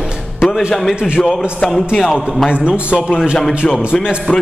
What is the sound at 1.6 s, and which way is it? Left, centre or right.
Speech, centre.